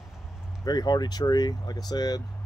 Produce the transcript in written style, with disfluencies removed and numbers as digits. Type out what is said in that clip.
Very hardy tree, like I said.